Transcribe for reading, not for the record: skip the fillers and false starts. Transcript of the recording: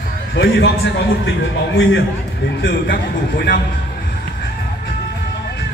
Với hy vọng sẽ có một tình huống bóng nguy hiểm đến từ các cầu thủ khối 5.